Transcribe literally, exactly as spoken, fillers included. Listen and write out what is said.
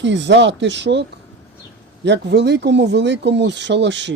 Такий затишок, як в великому-великому шалаші.